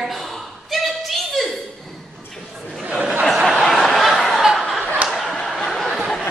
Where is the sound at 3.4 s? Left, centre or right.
Centre.